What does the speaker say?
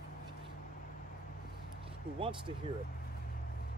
Who wants to hear it?